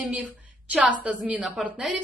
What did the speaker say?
Міф. Часта зміна партнерів.